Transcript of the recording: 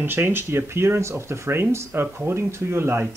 Change the appearance of the frames according to your likes.